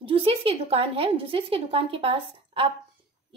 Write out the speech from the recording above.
Juices की दुकान है, जूसेस की दुकान के पास आप।